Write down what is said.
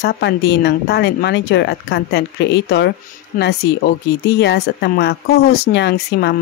Usapan din ng talent manager at content creator na si Ogie Diaz at ng mga co-host niyang si Mama.